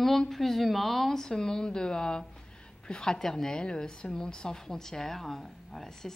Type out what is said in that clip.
Monde plus humain, ce monde plus fraternel, ce monde sans frontières. Voilà, c'est